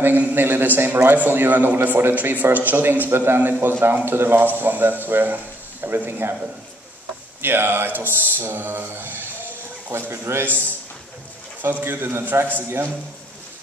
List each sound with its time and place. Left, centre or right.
0.0 s a man's voice: right
7.4 s a man's voice: right
11.6 s a man's voice: right